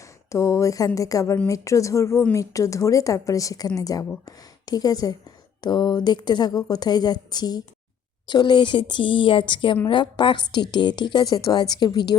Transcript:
তো এখান থেকে আবার মেট্রো ধরবো, মেট্রো ধরে তারপরে সেখানে যাব, ঠিক আছে? তো দেখতে থাকো কোথায় যাচ্ছি। চলে এসেছি আজকে আমরা পার্ক স্ট্রিটে, ঠিক আছে? তো আজকে ভিডিও।